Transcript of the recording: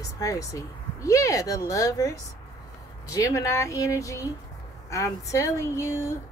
This person. Yeah, the Lovers. Gemini energy. I'm telling you.